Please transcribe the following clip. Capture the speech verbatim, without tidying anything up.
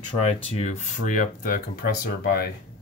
Try to free up the compressor by